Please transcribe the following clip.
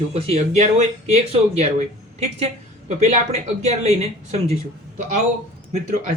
પછી 11 હોય કે 111 હોય, ઠીક છે. તો પહેલાં આપણે 11 લઈને સમજીશું. તો આવો મિત્રો.